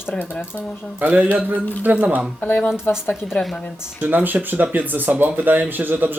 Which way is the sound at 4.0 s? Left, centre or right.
Right.